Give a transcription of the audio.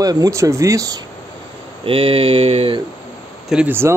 É muito serviço, televisão.